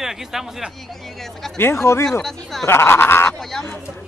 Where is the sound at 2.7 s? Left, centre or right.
Left.